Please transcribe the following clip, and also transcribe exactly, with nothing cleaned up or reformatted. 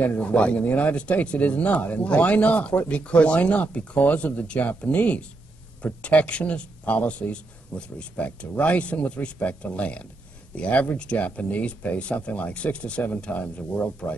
Standard of living in the United States. It is not. And Why? why not? Of course, because- Why not? Because of the Japanese protectionist policies with respect to rice and with respect to land. The average Japanese pays something like six to seven times the world price.